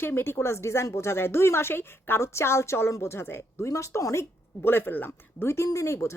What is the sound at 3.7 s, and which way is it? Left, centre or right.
Speech, left.